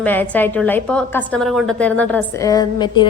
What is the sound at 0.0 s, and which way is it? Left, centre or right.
A woman's voice, centre.